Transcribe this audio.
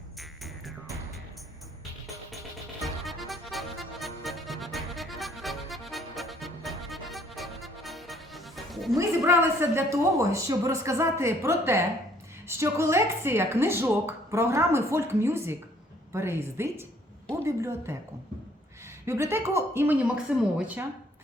Ми зібралися для того, щоб розказати про те, що колекція книжок програми Folk Music переїздить у бібліотеку. Бібліотеку імені Максимовича.